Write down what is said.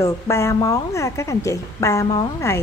Được ba món ha các anh chị, ba món này.